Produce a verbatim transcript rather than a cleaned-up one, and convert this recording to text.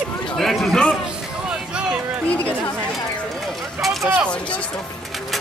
That's is up. We need to get some. That's fine. It's just company.